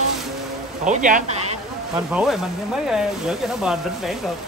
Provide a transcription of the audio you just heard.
Phủ cho anh. Mình phủ thì mình mới giữ cho nó bền vĩnh viễn được.